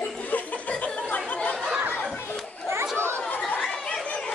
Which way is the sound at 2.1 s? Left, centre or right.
Left.